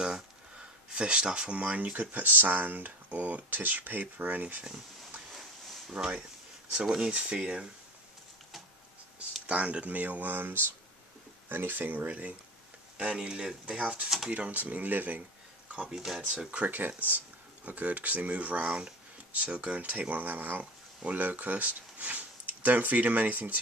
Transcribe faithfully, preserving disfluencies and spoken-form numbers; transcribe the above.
Uh, fish stuff on mine. You could put sand or tissue paper or anything. Right, so what you need to feed him, standard mealworms, anything really. Any live, they have to feed on something living, can't be dead, so crickets are good because they move around, so go and take one of them out, or locust. Don't feed them anything too